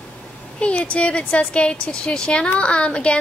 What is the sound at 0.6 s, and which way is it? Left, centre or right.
A woman's voice, centre.